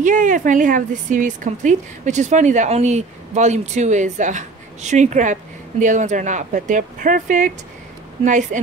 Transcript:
Yay, I finally have this series complete, which is funny that only volume 2 is shrinkwrapped and the other ones are not, but they're perfect, nice and